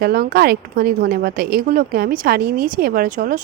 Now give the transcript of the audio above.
লঙ্কা আর একটুখানি ধনেপাতা, এগুলোকে আমি ছাড়িয়ে নিয়েছি। এবারে চলো।